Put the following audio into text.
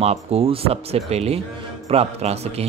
आपको सबसे पहले प्राप्त करा सकें।